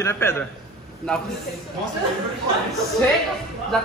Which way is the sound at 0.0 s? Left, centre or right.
Centre.